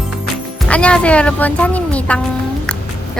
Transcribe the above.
안녕하세요 여러분, 찬입니다.